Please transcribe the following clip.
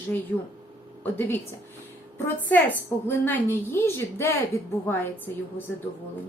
От дивіться, процес поглинання їжі, де відбувається його задоволення?